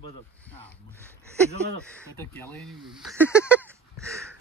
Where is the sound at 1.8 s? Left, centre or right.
Centre.